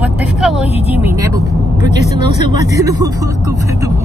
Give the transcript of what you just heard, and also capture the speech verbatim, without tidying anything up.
Vou até ficar longe de mim, né, Bubu? Porque senão se eu bater no Bubu, a culpa é do Bubu.